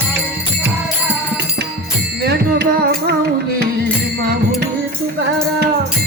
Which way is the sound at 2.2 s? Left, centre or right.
Right.